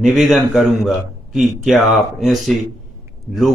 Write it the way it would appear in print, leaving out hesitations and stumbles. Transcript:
निवेदन करूंगा कि क्या आप ऐसे लोग।